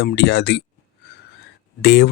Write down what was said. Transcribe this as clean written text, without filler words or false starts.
முடியாது.